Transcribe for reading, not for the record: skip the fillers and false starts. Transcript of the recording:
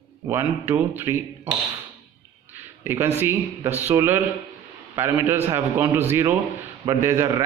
1, 2, 3, off. You can see the solar parameters have gone to 0, but there's a